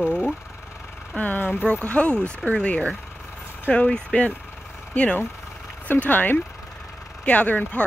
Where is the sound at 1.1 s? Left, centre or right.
Left.